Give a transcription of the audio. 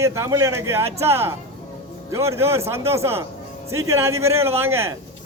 தமிழ் எனக்கு அச்சா ஜோர் ஜோர் சந்தோஷம். சீக்கிரம் அதிவிரைவில் வாங்க.